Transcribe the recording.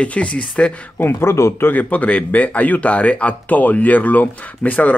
E ci esiste un prodotto che potrebbe aiutare a toglierlo. Mi è stato